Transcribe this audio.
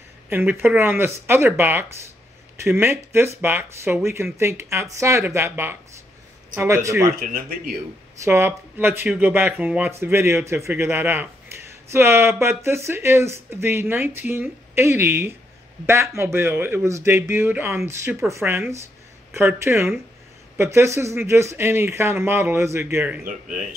And we put it on this other box to make this box so we can think outside of that box. I'll let you watching the video. So I'll let you go back and watch the video to figure that out. So, but this is the 1980 Batmobile. It was debuted on Super Friends cartoon, but this isn't just any kind of model, is it, Gary? Nope, it ain't.